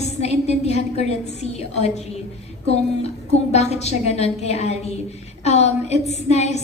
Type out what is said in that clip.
Naintindihan ko rin si Audrey kung bakit siya ganon kay Ali. It's nice.